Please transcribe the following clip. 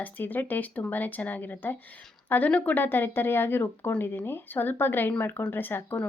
ಜಾಸ್ತಿ ಇದ್ದರೆ ಟೇಸ್ಟ್ ತುಂಬಾ ಚೆನ್ನಾಗಿರುತ್ತೆ. ಅದನ್ನು ಕೂಡ ತರಿ ತರಿಯಾಗಿ ರುಬ್ಕೊಂಡಿದ್ದೀನಿ. ಸ್ವಲ್ಪ ಗ್ರೈಂಡ್ ಮಾಡಿಕೊಂಡ್ರೆ ಸಾಕು.